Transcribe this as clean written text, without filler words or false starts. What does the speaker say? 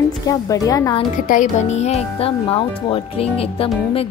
क्या बढ़िया नान खटाई बनी है, एकदम माउथ वाटरिंग, एकदम मुंह में।